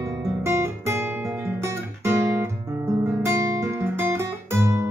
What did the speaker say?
(no speech)